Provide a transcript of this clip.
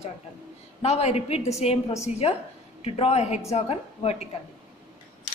Now I repeat the same procedure to draw a hexagon vertically.